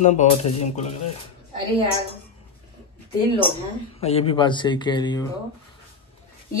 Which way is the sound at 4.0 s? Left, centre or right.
Left.